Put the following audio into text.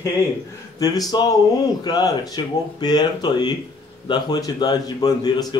Teve só um cara que chegou perto aí da quantidade de bandeiras que